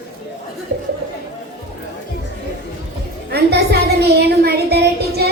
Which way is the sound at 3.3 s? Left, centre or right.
Right.